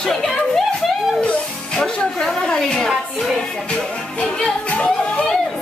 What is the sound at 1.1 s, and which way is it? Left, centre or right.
Music, centre.